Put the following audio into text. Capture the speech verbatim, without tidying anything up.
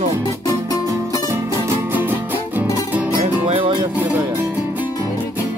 Es nuevo ya sido todavía.